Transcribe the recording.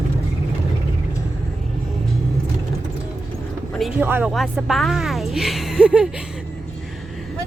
วันนี้พี่ออยบอกว่าสบาย